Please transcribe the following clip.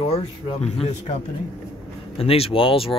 Doors from his company. And these walls were